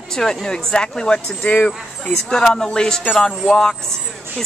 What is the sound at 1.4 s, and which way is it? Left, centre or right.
Speech, left.